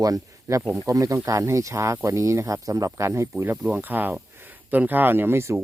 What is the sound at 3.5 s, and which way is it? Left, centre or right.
Speech, right.